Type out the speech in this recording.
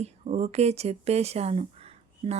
Okay చెప్పేశాను.